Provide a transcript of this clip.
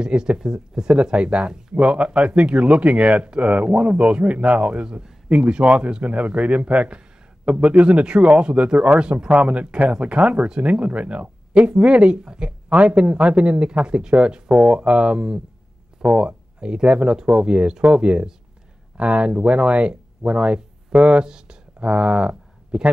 Is to facilitate that. Well, I think you're looking at one of those right now is an English author is going to have a great impact. But isn't it true also that there are some prominent Catholic converts in England right now? If really, I've been in the Catholic Church for 11 or 12 years, 12 years, and when I first became